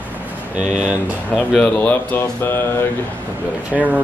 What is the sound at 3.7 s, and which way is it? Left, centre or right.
Speech, centre.